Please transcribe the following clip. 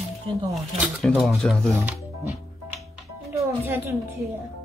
尖头往下。尖头往下，对啊。尖头往下进去。